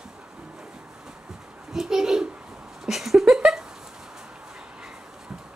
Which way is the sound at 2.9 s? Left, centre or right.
Centre.